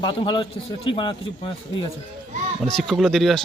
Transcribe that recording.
Bathroom ভালো ঠিক মানে কিছু ইয়ে আছে। মানে শিক্ষকগুলো দেরি।